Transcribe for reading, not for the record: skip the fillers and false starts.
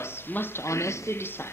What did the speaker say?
Must honestly decide.